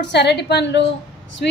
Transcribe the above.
అరటి పండ్లు.